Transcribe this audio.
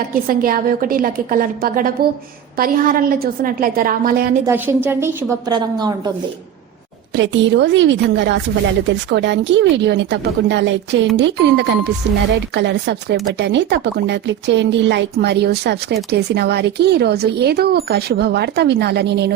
Lucky సంఖ్య 51, lucky colour పగడపు. పరిహారంలో చూసినట్లయితే రామాలయాన్ని దర్శించండి, శుభప్రదంగా ఉంటుంది. ప్రతిరోజు ఈ విధంగా రాశి ఫలాలు తెలుసుకోవడానికి వీడియోని తప్పకుండా లైక్ చేయండి. క్రింద కనిపిస్తున్న red colour subscribe button ని తప్పకుండా క్లిక్ చేయండి. లైక్ మరియు సబ్స్క్రైబ్ చేసిన వారికి ఈ రోజు ఏదో ఒక శుభవార్త వినాలని నేను